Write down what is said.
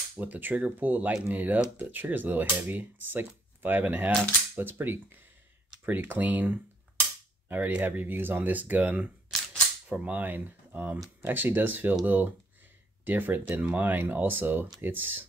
With the trigger pull, lightening it up. The trigger's a little heavy. It's like 5.5, but it's pretty, pretty clean. I already have reviews on this gun for mine. Actually does feel a little different than mine also. It's